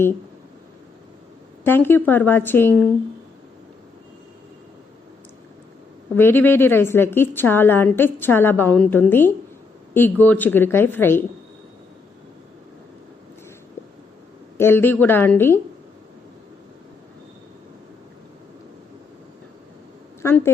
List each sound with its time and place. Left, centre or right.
1.6 s a woman's voice: centre
6.1 s a woman's voice: centre
14.6 s a woman's voice: centre
20.2 s a woman's voice: centre